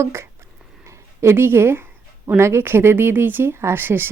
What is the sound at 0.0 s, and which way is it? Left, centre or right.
A woman's voice, right.